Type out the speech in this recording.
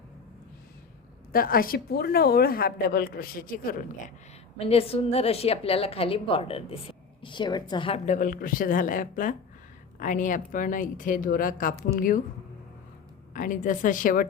तर अशी पूर्ण ओळ हाफ डबल क्रोशेची करून घ्या, म्हणजे सुंदर अशी आपल्याला खाली बॉर्डर दिसेल. शेवटचा half double crochet झाला आहे आपला आणि आपण इथे दोरा कापून घेऊ आणि जसा शेवट.